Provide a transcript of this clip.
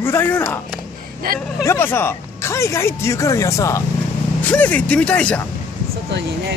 無駄言うな。やっぱさ、海外っていうからにはさ、船で行ってみたいじゃん。外にね。